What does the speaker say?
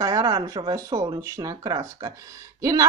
Оранжевая солнечная краска. И на